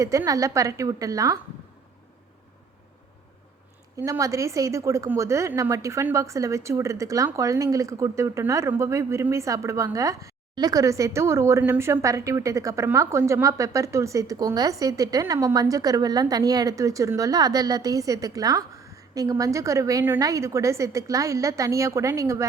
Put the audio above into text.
சேர்த்து நல்லா பரட்டி விட்டுடலாம். இந்த மாதிரி செய்து கொடுக்கும்போது நம்ம டிஃபன் பாக்ஸில் வச்சு விடுறதுக்கெலாம் குழந்தைங்களுக்கு கொடுத்து விட்டோம்னா ரொம்பவே விரும்பி சாப்பிடுவாங்க. வெள்ளைக்கரு சேர்த்து ஒரு நிமிஷம் பரட்டி விட்டதுக்கப்புறமா கொஞ்சமாக பெப்பர் தூள் சேர்த்துக்கோங்க. சேர்த்துட்டு நம்ம மஞ்சக்கருவெல்லாம் தனியாக எடுத்து வச்சுருந்தோம்ல, அதை எல்லாத்தையும் சேர்த்துக்கலாம். நீங்கள் மஞ்சக்கரு வேணும்னா இது கூட சேர்த்துக்கலாம், இல்லை தனியாக கூட நீங்கள்.